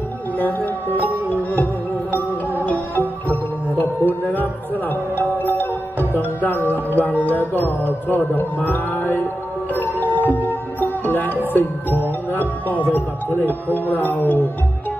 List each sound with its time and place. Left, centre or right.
0.4 s music: left
2.6 s music: left
13.5 s speech: left